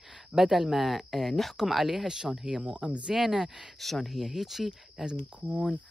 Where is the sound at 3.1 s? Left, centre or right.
Centre.